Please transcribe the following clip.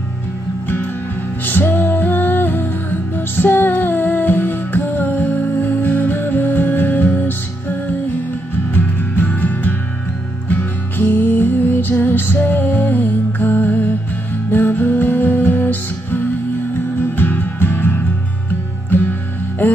Shambho Shankar Namah Shivaya. Girija Shankar Namah Shivaya.